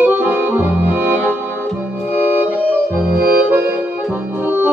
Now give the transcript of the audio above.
(no speech)